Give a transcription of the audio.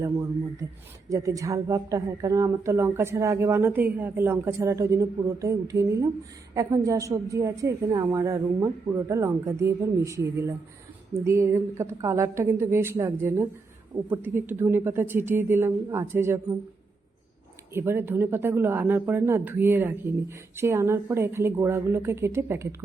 ওর মধ্যে, যাতে ঝাল ভাবটা হয়, কারণ আমার তো লঙ্কা ছাড়া আগে বানাতেই হয়, আগে লঙ্কা ছাড়াটা ওই জন্য পুরোটাই উঠিয়ে নিলাম। এখন যা সবজি আছে এখানে আমার আর রুমার পুরোটা লঙ্কা দিয়ে এবার মিশিয়ে দিলাম। দিয়ে কালারটা কিন্তু বেশ লাগছে না, উপর থেকে একটু ধনে পাতা ছিটিয়ে দিলাম আছে যখন। এবারে ধনে পাতাগুলো আনার পরে না ধুয়ে রাখিনি, সেই আনার পরে খালি গোড়াগুলোকে কেটে প্যাকেট।